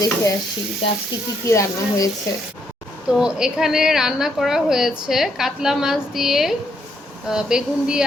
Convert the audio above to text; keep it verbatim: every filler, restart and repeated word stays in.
দেখে আসি যে আজকে কী কী রান্না হয়েছে। তো এখানে রান্না করা হয়েছে কাতলা মাছ দিয়ে বেগুন দিয়ে।